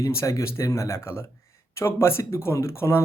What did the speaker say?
Bilimsel gösterimle alakalı. Çok basit bir konudur. Konu.